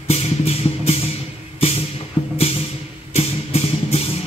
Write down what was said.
(no speech)